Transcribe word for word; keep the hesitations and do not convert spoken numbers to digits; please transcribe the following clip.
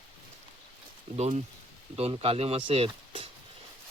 दोन दोन काले मासे आहेत.